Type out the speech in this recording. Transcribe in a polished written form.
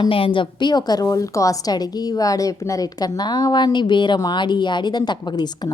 అని చెప్పి ఒక రోల్ కాస్ట్ అడిగి వాడు చెప్పిన రేట్ కన్నా వాడిని బేరం ఆడి ఆడి దాన్ని తక్కువకి తీసుకున్నాం.